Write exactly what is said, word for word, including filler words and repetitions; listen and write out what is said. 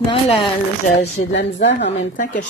J'ai de la misère en même temps que je